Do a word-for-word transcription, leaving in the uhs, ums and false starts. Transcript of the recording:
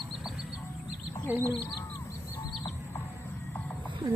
Ano.